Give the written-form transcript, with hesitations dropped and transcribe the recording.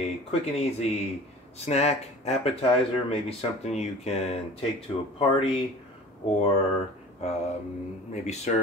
A quick and easy snack, appetizer, maybe something you can take to a party or maybe serve.